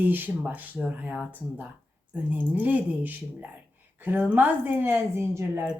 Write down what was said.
Değişim başlıyor hayatında. Önemli değişimler. Kırılmaz denilen zincirler.